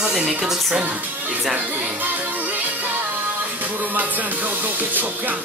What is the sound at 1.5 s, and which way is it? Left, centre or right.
Music, right.